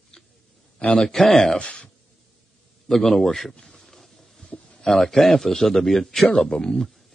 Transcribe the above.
And a calf they're going to worship. And a calf is said to be a cherubim.